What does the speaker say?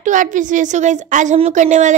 To art so guys, आज हम लोग करने वाले।